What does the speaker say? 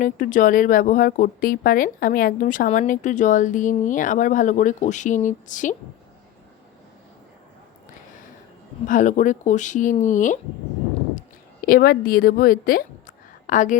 একটু জলের ব্যবহার করতেই পারেন। আমি একদম সামান্য একটু জল দিয়ে নিয়ে আবার ভালো করে কষিয়ে নিচ্ছি। ভালো করে কষিয়ে নিয়ে এবার দিয়ে দেবো এতে আগে।